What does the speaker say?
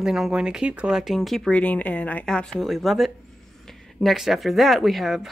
Something I'm going to keep collecting, keep reading, and I absolutely love it. Next after that, we have